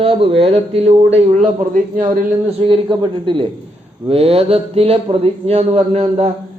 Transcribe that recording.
വേദത്തിലൂടെയുള്ള പ്രതിജ്ഞ അവരിൽ നിന്ന് സ്വീകരിക്കപ്പെട്ടിട്ടില്ലേ? വേദത്തിലെ പ്രതിജ്ഞ എന്ന് പറഞ്ഞാൽ എന്താ?